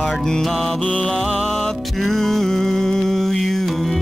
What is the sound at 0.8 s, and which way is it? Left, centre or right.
Music, left.